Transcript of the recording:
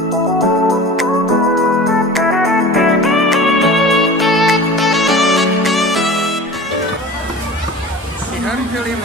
Di hari kelima.